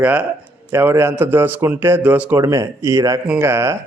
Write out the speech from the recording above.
ఎవరు ఎంత దోసుకుంటే దోసుకోవడమే. ఈ రకంగా.